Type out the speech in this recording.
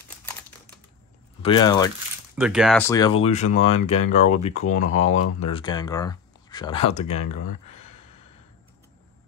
But yeah, like the Gastly Evolution line, Gengar would be cool in a holo. There's Gengar. Shout out to Gengar.